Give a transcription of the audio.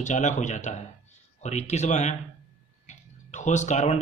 सुचालक हो जाता है। और 21वां है, ठोस कार्बन।